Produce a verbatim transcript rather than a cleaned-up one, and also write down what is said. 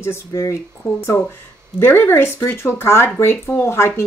Just very cool. So very, very spiritual card, grateful, heightening.